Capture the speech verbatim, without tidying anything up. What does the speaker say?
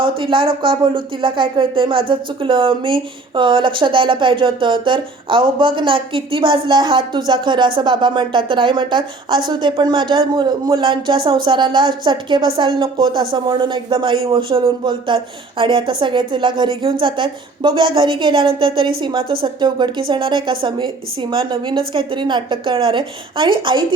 अहो तिला नका बोलू, तिला काय कळतंय, माझंच चुकलं, मी लक्ष द्यायला पाहिजे होतं. तर अहो बघ ना किती भाजलाय हात तुझा खरं, असं बाबा म्हणतात. तर आई म्हणतात असू दे, पण माझ्या मु मुलांच्या संसाराला चटके बसायला नकोत, असं म्हणून एकदम आई इमोशनल होऊन बोलतात. आणि आता सगळे तिला घरी घेऊन जात आहेत. बघूया घरी गेल्यानंतर तरी सीमाचं सत्य उघडकीस येणार आहे का, समी सीमा नवीनच काहीतरी नाटक करणार आहे. आणि आई.